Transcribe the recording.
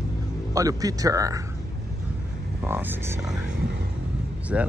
Olha o Peter. Nossa Senhora. Zero.